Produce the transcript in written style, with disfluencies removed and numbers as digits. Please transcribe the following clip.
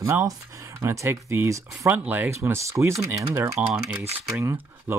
The mouth. We're going to take these front legs, we're going to squeeze them in. They're on a spring-loaded.